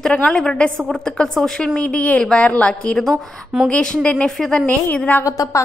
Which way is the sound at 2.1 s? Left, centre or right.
Left.